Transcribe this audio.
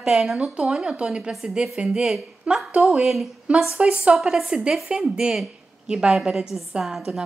Perna no Tony, o Tony, para se defender, matou ele, mas foi só para se defender. E Bárbara diz: ah, dona